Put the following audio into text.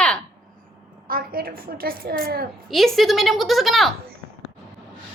আগে ফুটাচ্ছে। ইসি, তুমি এরকম করতেছো কেন?